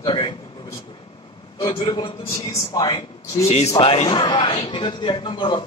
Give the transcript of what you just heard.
জায়গায় একটু প্রবেশ করি। তবে জোরে বলেন তো, she is fine. She is fine. এটা যদি এক নম্বর বাক্য।